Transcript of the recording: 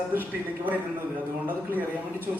ദൃഷ്ടിയിലേക്ക് വരുന്നത്. അതുകൊണ്ട് അത് ക്ലിയർ ചെയ്യാൻ വേണ്ടി ചോദിച്ചു.